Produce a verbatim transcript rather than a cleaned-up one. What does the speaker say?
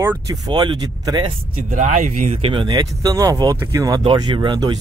Portfólio de test drive de caminhonete, dando uma volta aqui numa Dodge Ram.